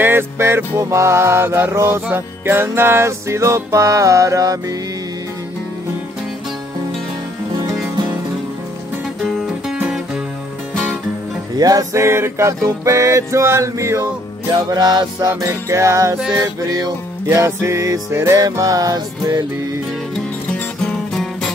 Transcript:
Es perfumada rosa que has nacido para mí. Y acerca tu pecho al mío y abrázame que hace frío y así seré más feliz.